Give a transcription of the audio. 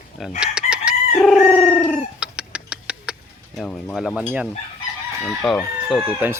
Yan. Yan, may mga laman yan. Yan pa oh. Ito, 2 times.